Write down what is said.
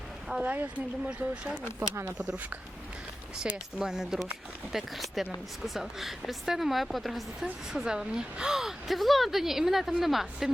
Але я знайду, можливо, ще одну. Погана подружка. Все, я з тобою не дружу. Так Христина мені сказала. Христина, моя подруга з дитинства, сказала мені: "О, ти в Лондоні, і мене там нема. Ти